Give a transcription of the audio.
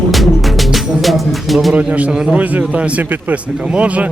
Доброго дня, шановні друзі, вітаю всім підписникам. Отже,